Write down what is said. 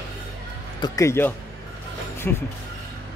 Cực kỳ dơ.